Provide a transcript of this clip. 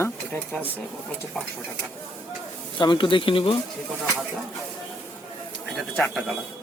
এটা একটা আছে, ওটা হচ্ছে 500 টাকা। আমি একটু দেখে নিব। হাতা, এটাতে চারটা কালার।